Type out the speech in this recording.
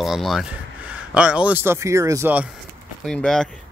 Online. All right, all this stuff here is clean back.